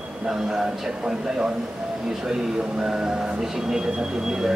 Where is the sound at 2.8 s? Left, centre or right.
Centre.